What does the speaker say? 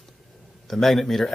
The magnet meter